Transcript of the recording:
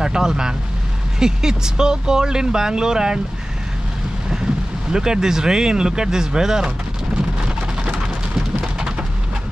At all, man. It's so cold in Bangalore and look at this rain, look at this weather.